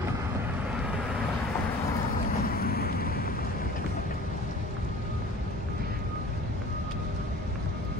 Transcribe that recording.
(no speech)